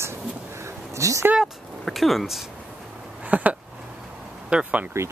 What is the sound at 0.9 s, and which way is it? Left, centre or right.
Speech, right.